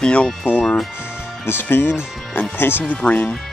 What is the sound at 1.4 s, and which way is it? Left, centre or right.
Speech, left.